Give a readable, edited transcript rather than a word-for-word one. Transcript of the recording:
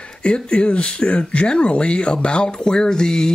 It is generally about where the